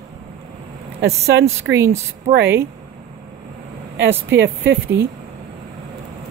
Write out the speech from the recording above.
A sunscreen spray, SPF 50.